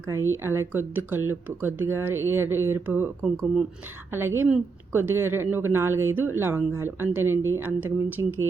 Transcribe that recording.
అలాగే కొద్ది కల్లుప్పు, కొద్దిగా ఎరుపు కుంకుమ, అలాగే కొద్దిగా ఒక 4-5 లవంగాలు, అంతేనండి. అంతకుమించి ఇంకే.